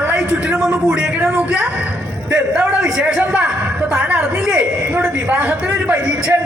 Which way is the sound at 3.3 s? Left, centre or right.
Centre.